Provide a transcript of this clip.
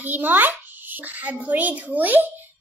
মই হাত ভৰি ধুই।